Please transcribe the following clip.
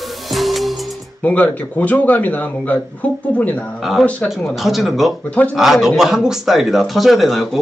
뭔가 이렇게 고조감이나 뭔가 훅 부분이나 코러스 같은 거나 터지는 거? 뭐 터지는 거에 아, 너무 대한 한국 스타일이다. 터져야 되나요, 꼭?